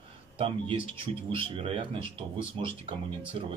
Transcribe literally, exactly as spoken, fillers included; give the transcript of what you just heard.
Там есть чуть выше вероятность, что вы сможете коммуницировать.